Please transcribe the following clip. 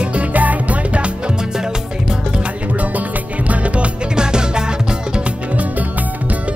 Daay mooy tax nga mën a raw say maas, xale bu loxoom setee mën a bokk ci màggal.